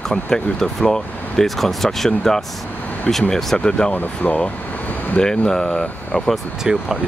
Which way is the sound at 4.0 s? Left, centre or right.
Left.